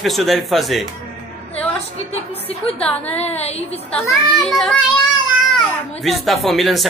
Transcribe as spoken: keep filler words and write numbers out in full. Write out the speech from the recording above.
Pessoa deve fazer? Eu acho que tem que se cuidar, né? Ir visitar a família. É, visitar a família nessa